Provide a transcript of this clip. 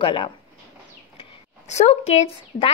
color. So kids, that